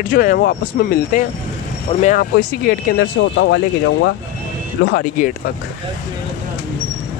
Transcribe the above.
जो हैं वो आपस में मिलते हैं और मैं आपको इसी गेट के अंदर से होता हुआ लेके जाऊंगा लोहारी गेट तक।